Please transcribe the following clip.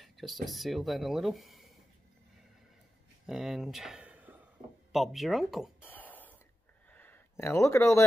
Just to seal that a little. And Bob's your uncle. Now look at all that.